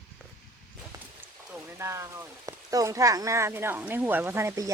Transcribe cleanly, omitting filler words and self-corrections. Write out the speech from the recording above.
โต่งในนาเฮาน่ะ โต่งทางนาพี่น้อง ในห้วยบ่ทันได้ไป